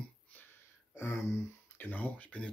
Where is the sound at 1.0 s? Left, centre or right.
Left.